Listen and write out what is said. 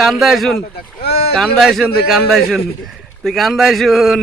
কান্দায় শুন, কান্দায় শুন, তুই কান্দায় শুন, তুই কান্দায় শুন।